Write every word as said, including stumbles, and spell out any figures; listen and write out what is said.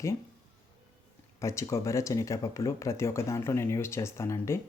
పచ్చి కొబ్బరి, శనగ పప్పులు ప్రతి ఒక్క దాంట్లో నేను యూజ్ చేస్తానండి.